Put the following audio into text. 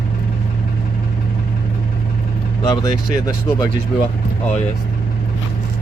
Dobra, jeszcze jedna śruba gdzieś była. O, jest.